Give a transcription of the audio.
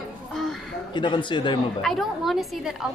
Kina-consider mo ba? I don't want to say that I'll